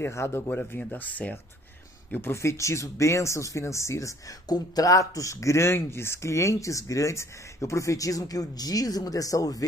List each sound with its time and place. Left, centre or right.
0.0 s speech: left
0.7 s speech: left
2.3 s speech: left
4.5 s speech: left